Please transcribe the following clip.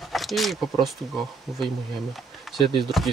I po prostu go wyjmujemy z jednej, z drugiej.